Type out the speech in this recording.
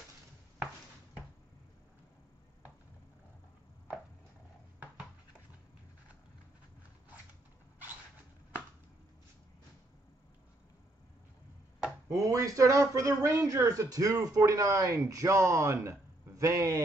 We start off for the Rangers at 249, John Van.